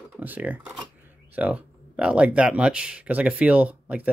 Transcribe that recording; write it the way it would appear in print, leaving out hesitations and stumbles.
Let's see here. So about like that much, because I can feel like